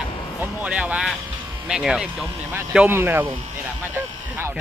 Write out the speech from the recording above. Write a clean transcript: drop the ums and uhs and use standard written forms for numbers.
ผมโหแล้วว่าแม็ก เนี่ย เลขจมเนี่ยมาจาก จมนะครับผม นี่แหละมาจากข้าว